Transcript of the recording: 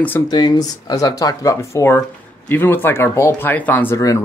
Some things, as I've talked about before, even with like our ball pythons that are in